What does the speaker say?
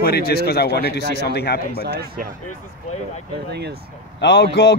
Put it just because I wanted to see something happen, but yeah. The thing is, Oh, go.